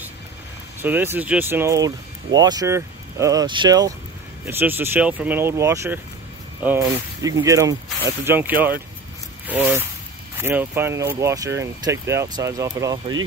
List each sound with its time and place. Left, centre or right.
0.7 s speech: centre